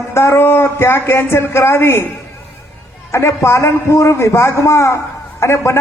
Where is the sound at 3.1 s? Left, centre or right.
Left.